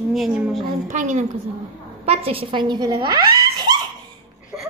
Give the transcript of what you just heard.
Nie, nie możemy. Ale pani nam kazała. Patrzcie, jak się fajnie wylewa.